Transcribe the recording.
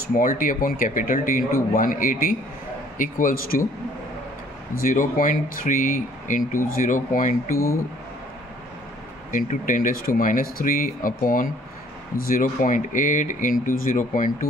Small t upon capital T into 180 equals to 0.3 into 0.2 into 10 raised to minus 3 upon 0.8 into 0.2.